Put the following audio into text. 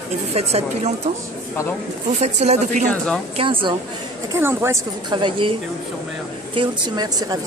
Et vous faites ça depuis longtemps? Pardon? Vous faites cela depuis longtemps? 15 ans. 15 ans. À quel endroit est-ce que vous travaillez? Théoule-sur-Mer. Théoule-sur-Mer, c'est ravi.